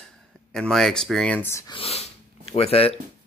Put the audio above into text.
and my experience with it.